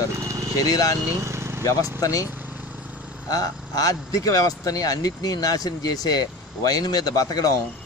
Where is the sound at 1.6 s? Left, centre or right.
Left.